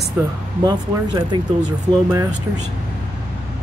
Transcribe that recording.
The mufflers, I think those are Flowmasters.